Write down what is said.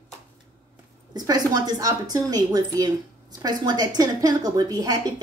This person wants this opportunity with you. This person wants that Ten of Pentacles with you. Happy.